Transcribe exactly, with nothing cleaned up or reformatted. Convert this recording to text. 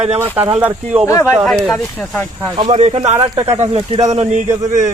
আমার কাঁঠালটার কি অবস্থা রে। আমার এখানে আর একটা কাঁঠাল ছিল, কিটা যেন নিয়ে গেছে রে।